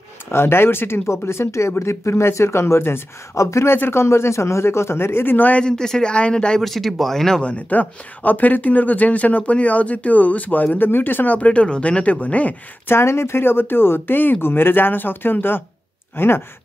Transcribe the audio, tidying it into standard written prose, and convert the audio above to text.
Diversity in population to avoid the premature convergence. अब प्रिम्याच्योर convergence भन्नु खोजेको कस्तो भन्दाखेरि यदि नयाँ जिन त्यसरी आएन, डाइभर्सिटी भएन भने त अब फेरि तिनीहरूको जेनेरेसनमा पनि अझै त्यो उस भयो भने त म्युटेसन अपरेटर हुँदैन थियो भने चाँडै नै फेरि अब त्यो त्यहीँ घुमेर जान सक्थ्यो नि त, होइन?